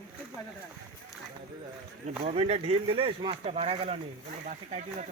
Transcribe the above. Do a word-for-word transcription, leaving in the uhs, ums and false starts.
ববিনটা ঢিল দিলে মাছটা বাড়া গেল নি, কিন্তু বাসে কাইটে যেত।